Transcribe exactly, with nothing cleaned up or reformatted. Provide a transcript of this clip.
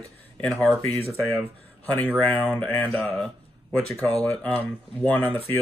In Harpies, if they have Hunting Ground and uh, what you call it, um, one on the field.